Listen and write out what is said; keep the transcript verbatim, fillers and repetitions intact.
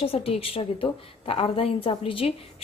कशासाठी एक्स्ट्रा घेतो? तर अर्धा इंच आपली जी.